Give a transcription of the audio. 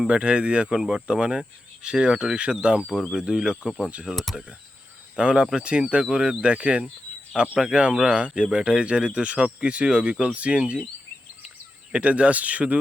Battery দিয়ে এখন বর্তমানে সেই অটোরিকশার দাম পড়বে 2,50,000 টাকা। তাহলে আপনি চিন্তা করে দেখেন, আপনাকে আমরা যে ব্যাটারি চালিত সব কিছুই অবিকল সিএনজি, এটা জাস্ট শুধু।